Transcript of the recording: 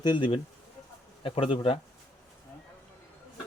তেল দিবেন, এক ফোঁটা দু ফোঁটা।